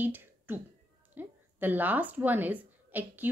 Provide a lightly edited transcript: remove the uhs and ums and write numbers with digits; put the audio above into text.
2. The last one is acute.